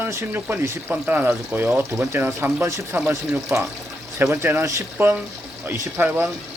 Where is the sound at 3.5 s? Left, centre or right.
Right.